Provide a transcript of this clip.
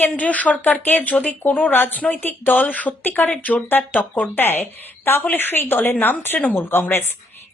কেন্দ্রীয় সরকারকে যদি কোনো রাজনৈতিক দল সত্যিকারের জোরদার টক্কর দেয়, তাহলে সেই দলের নাম তৃণমূল কংগ্রেস।